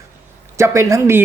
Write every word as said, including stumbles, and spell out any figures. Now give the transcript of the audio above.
จะเป็นทั้งดี